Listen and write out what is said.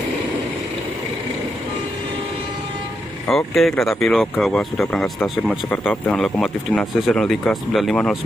Oke, kereta api Logawa sudah berangkat stasiun Mojokerto dengan lokomotif dinas 039509.